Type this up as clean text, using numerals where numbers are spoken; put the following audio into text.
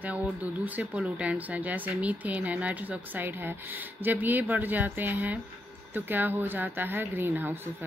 हैं और दो दूसरे पोल्यूटेंट्स हैं जैसे मीथेन है, नाइट्रस ऑक्साइड है, जब ये बढ़ जाते हैं तो क्या हो जाता है, green house effect.